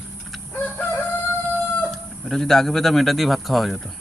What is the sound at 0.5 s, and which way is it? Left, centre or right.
Crowing, left.